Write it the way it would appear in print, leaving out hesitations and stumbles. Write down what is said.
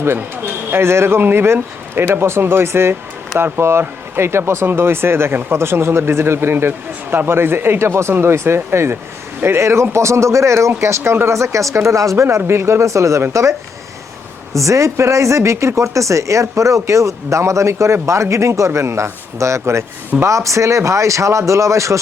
আসবেন, এই যে এরকম নিবেন, এটা পছন্দ হয়েছে, তারপর এইটা পছন্দ হয়েছে, দেখেন কত সুন্দর সুন্দর ডিজিটাল প্রিন্টের, তারপর এই যে এইটা পছন্দ হয়েছে, এই যে এরকম পছন্দ করে এরকম ক্যাশ কাউন্টার আছে, ক্যাশ কাউন্টার আসবেন আর বিল করবেন, চলে যাবেন। তবে যে প্রাইজে বিক্রি করতেছে এরপরেও কেউ দামাদামি করে বার্গেনিং করবেন না দয়া করে। বাপ, ছেলে, ভাই, শালা, দুলাভাই।